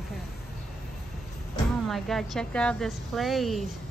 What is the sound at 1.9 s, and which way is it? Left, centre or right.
A woman's voice, centre.